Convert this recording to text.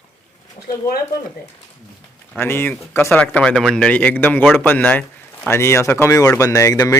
असलं गोळे पण होते. आणि कसं लागतं माहिती आहे मंडळी, एकदम गोड पण नाही आणि असं कमी गोड पण नाही, एकदम.